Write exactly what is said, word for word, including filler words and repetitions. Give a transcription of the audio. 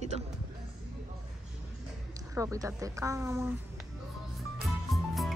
Ropitas de cama.